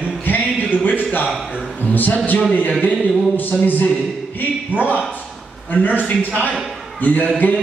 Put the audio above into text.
Who came to the witch doctor, Omusajja ono eyagenda ew'omusamize, he brought a nursing child. Ye yagenda.